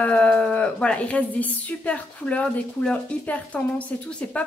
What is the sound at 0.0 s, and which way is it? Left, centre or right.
A woman's voice, left.